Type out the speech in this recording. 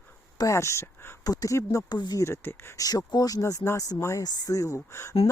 Перше, потрібно повірити, що кожна з нас має силу.